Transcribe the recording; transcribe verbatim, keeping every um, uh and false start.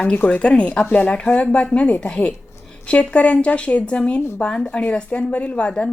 अंगी कुलकर्णी आपल्याला ठळक बातम्या देत आहे. शेतकऱ्यांच्या शेतजमीन, बांध आणि रस्त्यांवरील वादांवर.